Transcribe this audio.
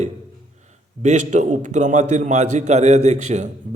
Best उपक्रमातील माजी कार्याध्यक्ष.